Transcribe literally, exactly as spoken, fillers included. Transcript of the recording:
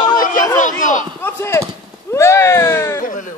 Dobře!